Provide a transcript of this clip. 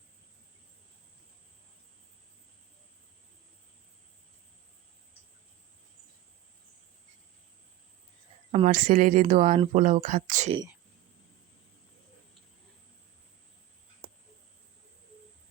আমার ছেলে রেদোয়ান পোলাও খাচ্ছে।